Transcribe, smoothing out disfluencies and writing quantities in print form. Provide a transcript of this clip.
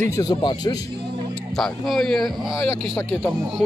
Zdjęcie zobaczysz. Tak. No i a jakieś takie tam.